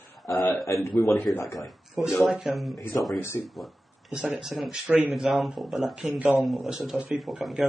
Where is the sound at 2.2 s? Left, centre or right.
Centre.